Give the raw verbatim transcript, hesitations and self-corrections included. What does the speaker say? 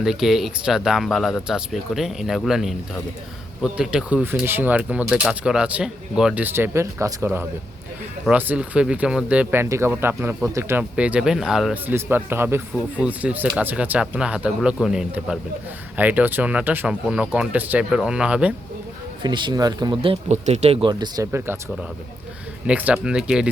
আপনাদেরকে এক্সট্রা দাম বা আলাদা চার্জ পে করে ইনারগুলো নিয়ে নিতে হবে। প্রত্যেকটা খুবই ফিনিশিং ওয়ার্কের মধ্যে কাজ করা আছে, গর্জিয়াস টাইপের কাজ করা হবে। র সিল্ক ফেব্রিকের মধ্যে প্যান্টি কাপড়টা আপনারা প্রত্যেকটা পেয়ে যাবেন। আর স্লিভস পার্টটা হবে ফুল স্লিভসের কাছাকাছি, আপনারা হাতাগুলো করে নিয়ে নিতে পারবেন। আর এটা হচ্ছে ওড়নাটা, সম্পূর্ণ কন্ট্রাস্ট টাইপের ওড়না হবে, ফিনিশিং ওয়ার্কের মধ্যে প্রত্যেকটাই গর্জিয়াস টাইপের কাজ করা হবে। নেক্সট আপনাদেরকে।